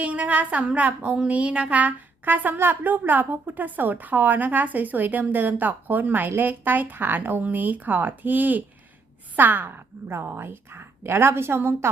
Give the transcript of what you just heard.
งๆนะคะสำหรับองค์นี้นะคะ ค่ะสำหรับรูปหล่อพระพุทธโสธรนะคะ สวยๆเดิมๆตอกโค้ดหมายเลขใต้ฐานองค์นี้ขอที่ 300 ค่ะ เดี๋ยวเราไปชมองค์ต่อ